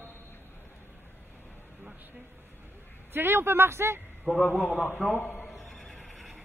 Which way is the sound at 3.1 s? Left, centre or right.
Right.